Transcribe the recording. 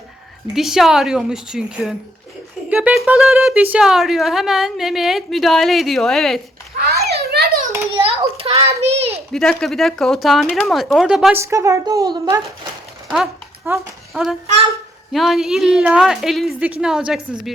Dişi ağrıyormuş çünkü. Köpek balığının dişi ağrıyor. Hemen Mehmet müdahale ediyor. Evet. Hayır, ben onu ya. O tamir. Bir dakika bir dakika, o tamir ama orada başka vardı oğlum, bak. Al al al. Al. Yani illa elinizdekini alacaksınız. Bir.